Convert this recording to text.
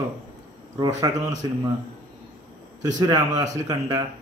Rorschach എന്ന് പറഞ്ഞ cinema Thrissur രാമദാസിൽ കണ്ട.